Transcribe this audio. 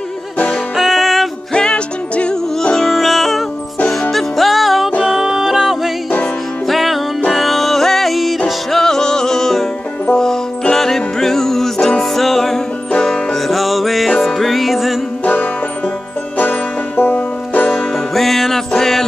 I've crashed into the rocks before, but always found my way to shore. Bloody, bruised and sore, but always breathing. But when I fell